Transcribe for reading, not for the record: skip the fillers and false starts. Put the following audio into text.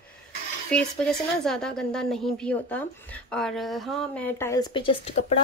फिर इस वजह से ना ज़्यादा गंदा नहीं भी होता। और हाँ, मैं टाइल्स पे जस्ट कपड़ा।